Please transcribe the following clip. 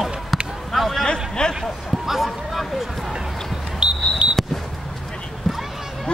Jest, jest!